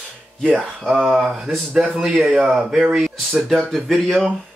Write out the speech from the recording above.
Yeah, this is definitely a very seductive video.